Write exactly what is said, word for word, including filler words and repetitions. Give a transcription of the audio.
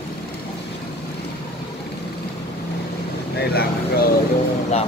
Đây làm rờ vô làm.